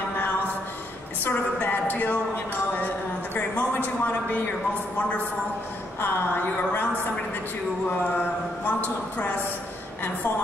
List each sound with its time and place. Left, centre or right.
1.2 s a sound: left
3.3 s a man's voice: left
5.9 s a man's voice: left
8.2 s a man's voice: left